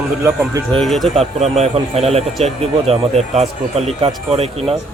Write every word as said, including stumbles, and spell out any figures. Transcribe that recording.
আলহামদুলিল্লাহ কমপ্লিট হয়ে গিয়েছে। তারপর আমরা এখন ফাইনাল একটা চেক দিব যে আমাদের টাচ প্রপারলি কাজ করে কিনা।